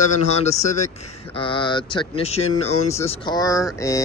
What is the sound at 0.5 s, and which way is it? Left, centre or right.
Speech, left.